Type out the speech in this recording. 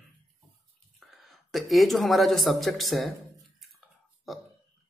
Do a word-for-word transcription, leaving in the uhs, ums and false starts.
तो ये जो हमारा जो सब्जेक्ट्स है।